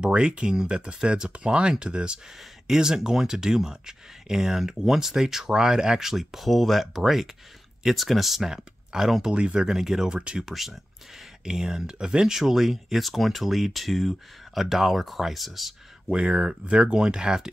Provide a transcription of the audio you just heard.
Braking that the Fed's applying to this isn't going to do much. And once they try to actually pull that brake, it's going to snap. I don't believe they're going to get over 2%. And eventually it's going to lead to a dollar crisis where they're going to have to